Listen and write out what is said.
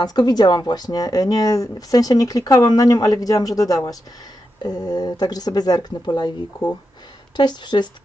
Widziałam właśnie. Nie, w sensie nie klikałam na nią, ale widziałam, że dodałaś. Także sobie zerknę po live'iku. Cześć wszystkim.